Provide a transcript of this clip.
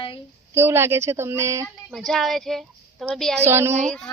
કેવું લાગે છે તમને? મજા આવે છે. તમે બી આવી સોનુ.